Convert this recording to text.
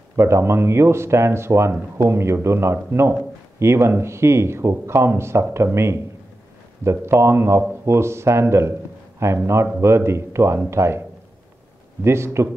But among you stands one whom you do not know, even he who comes after me, the thong of whose sandal I am not worthy to untie. This took